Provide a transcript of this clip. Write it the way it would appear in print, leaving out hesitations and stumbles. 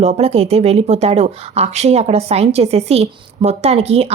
లోపలికైతే వెళ్ళిపోతాడు. అక్షయ్ అక్కడ సైన్ చేసేసి మొత్తానికి.